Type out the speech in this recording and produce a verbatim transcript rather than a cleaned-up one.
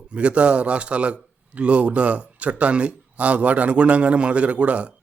మిగతా రాష్ట్రాలలో ఉన్న చట్టాన్ని ఆ వాటి అనుగుణంగానే మన దగ్గర కూడా.